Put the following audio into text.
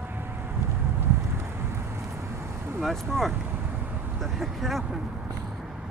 Nice car. What the heck happened?